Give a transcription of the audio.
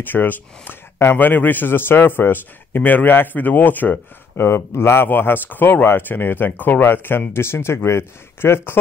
Features, and when it reaches the surface, it may react with the water. Lava has chlorite in it, and chlorite can disintegrate, create